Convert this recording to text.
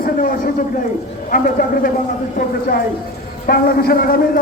নেওয়ার সুযোগ নেই। আমরা জাগ্রত বাংলাদেশ করতে চাই। বাংলাদেশের আগামী।